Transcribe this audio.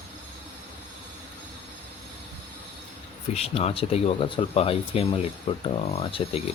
ಫಿಶ್ನ ಆಚೆ ತೆಗೆಯುವಾಗ ಸ್ವಲ್ಪ ಹೈ ಫ್ಲೇಮಲ್ಲಿ ಇಟ್ಬಿಟ್ಟು ಆಚೆ ತೆಗೀರಿ.